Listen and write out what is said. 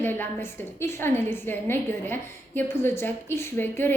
Belirlenmesidir. İş analizlerine göre yapılacak iş ve görev.